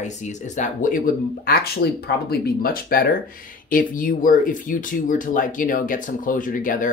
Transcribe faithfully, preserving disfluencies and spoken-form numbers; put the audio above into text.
Pisces, is that it would actually probably be much better if you were, if you two were to like, you know, get some closure together.